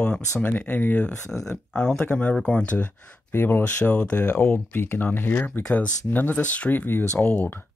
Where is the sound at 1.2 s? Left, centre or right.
Left.